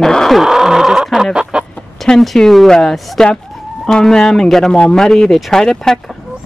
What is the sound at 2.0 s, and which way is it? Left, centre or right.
Speech, centre.